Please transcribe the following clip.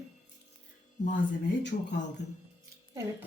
Malzemeyi çok aldım. Evet.